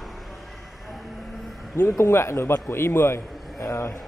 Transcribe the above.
Những công nghệ nổi bật của i10.